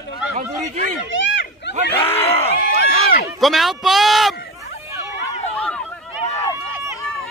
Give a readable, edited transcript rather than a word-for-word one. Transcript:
Gaan vir Ricky. Kom help hom!